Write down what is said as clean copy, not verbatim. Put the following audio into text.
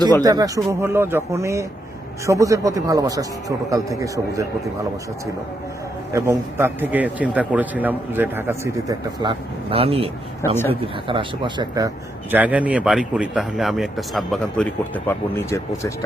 চিন্তাটা শুরু হলো যখনই সবুজের প্রতি ভালোবাসা, ছোটকাল থেকে সবুজের প্রতি ভালোবাসা ছিল এবং তার থেকে চিন্তা করেছিলাম যে ঢাকা সিটিতে একটা ফ্ল্যাট না নিয়ে আমি যদি ঢাকার আশেপাশে একটা জায়গা নিয়ে বাড়ি করি, তাহলে আমি একটা ছাদ বাগান তৈরি করতে পারবো নিজের প্রচেষ্টা।